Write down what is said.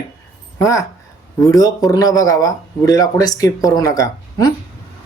हां, व्हिडिओ पूर्ण बघावा, व्हिडिओला कुठे स्किप करू नका. हं?